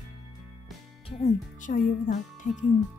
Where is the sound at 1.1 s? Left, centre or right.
Left.